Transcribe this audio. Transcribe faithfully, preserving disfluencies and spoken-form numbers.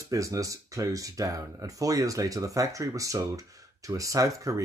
Business closed down, and four years later the factory was sold to a South Korean.